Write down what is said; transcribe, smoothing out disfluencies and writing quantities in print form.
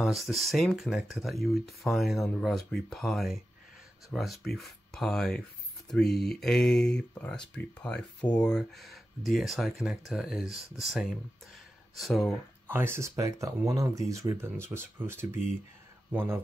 Has the same connector that you would find on the Raspberry Pi. So Raspberry Pi 3A, Raspberry Pi 4, the DSI connector is the same. So I suspect that one of these ribbons was supposed to be one of